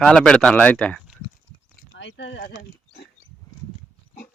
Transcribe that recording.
కాల పెడతాను అయితే. అవుతుంది అదే.